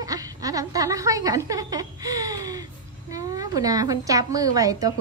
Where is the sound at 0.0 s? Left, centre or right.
Centre.